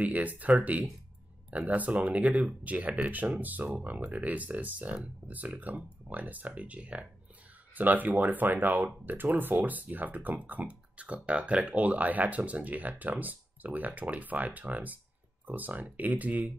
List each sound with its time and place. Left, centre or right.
0.0 s speech: right